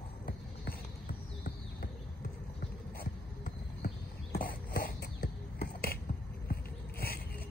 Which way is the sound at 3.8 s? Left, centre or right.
Left.